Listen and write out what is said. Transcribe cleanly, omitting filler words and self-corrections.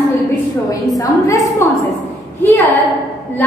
Will be showing some responses. Here.